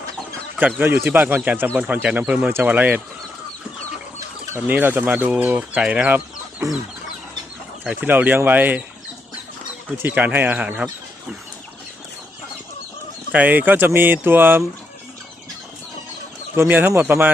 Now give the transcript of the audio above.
กัดก็อยู่ที่บ้านขอนแก่นตำบลขอนแก่นอำเภอเมืองจังหวัดร้อยเอ็ด วันนี้เราจะมาดูไก่นะครับ ไก่ที่เราเลี้ยงไว้ วิธีการให้อาหารครับ ไก่ก็จะมีตัวเมียทั้งหมดประมาณ